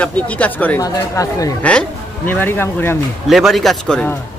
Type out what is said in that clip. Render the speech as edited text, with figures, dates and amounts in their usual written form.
আপনি কি কাজ করেন? কাজ করি। হ্যাঁ, লেবারি কাম করি আমি। লেবারি কাজ করেন।